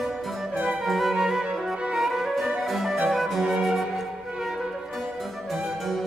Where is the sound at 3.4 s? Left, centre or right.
Centre.